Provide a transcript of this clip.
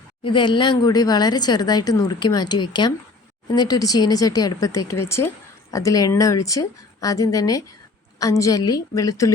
ഇതെല്ലാം കൂടി വളരെ ചെറുതായിട്ട് നുറുക്കി മാറ്റി വയ്ക്കാം. എന്നിട്ടൊരു ചീനച്ചട്ടി അടുപ്പത്തേക്ക് വെച്ച് അതിൽ എണ്ണ ഒഴിച്ച് ആദ്യം തന്നെ 5 അല്ലി വെളുത്തുള്ളി.